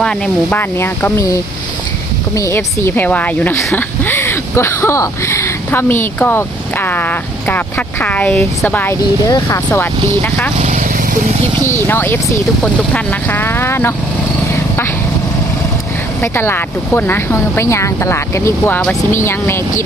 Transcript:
ว่าในหมู่บ้านเนี้ยก็มี FC แพรวาอยู่นะคะ ก็ ถ้ามีก็ กราบทักทายสบายดีเด้อค่ะ สวัสดีนะคะ คุณพี่ๆเนาะ FC ทุกคนทุกท่านนะคะเนาะ ไป ไปตลาดทุกคนนะเราไปย่างตลาดกันดีกว่าว่าสิมีหยังแหน่กิน